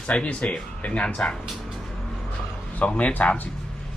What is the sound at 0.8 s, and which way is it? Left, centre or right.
Speech, left.